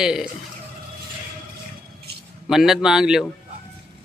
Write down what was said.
मन्नत मांग लो।